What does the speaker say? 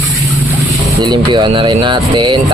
Lilimpyuhan na rin natin.